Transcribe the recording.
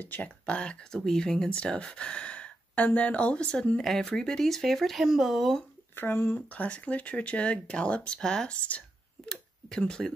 Check the back, the weaving and stuff. And then all of a sudden, everybody's favourite himbo from classic literature gallops past, completely.